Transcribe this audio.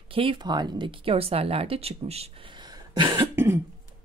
Keyif halindeki görsellerde çıkmış.